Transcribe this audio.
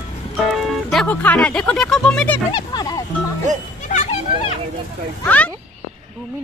देखो खा रहा है, देखो देखो भूमि, देखो ना खा रहा है। भूमि।